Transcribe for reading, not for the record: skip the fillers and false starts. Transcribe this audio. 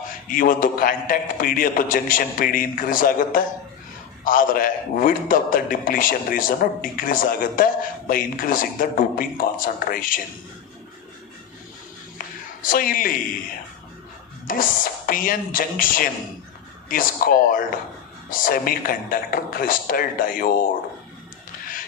ಈ ಒಂದು contact PD ಅಥವಾ junction PD increase ಆಗುತ್ತೆ. ಆದರೆ width of the depletion region decrease ಆಗುತ್ತೆ by increasing the doping concentration. So ಇಲ್ಲಿ this PN junction is called semiconductor crystal diode.